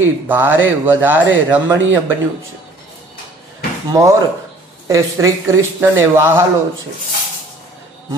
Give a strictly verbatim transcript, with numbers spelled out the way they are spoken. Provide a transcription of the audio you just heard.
ભારે વધારે રમણીય બન્યું છે. મોર એ શ્રી કૃષ્ણને વહાલો છે.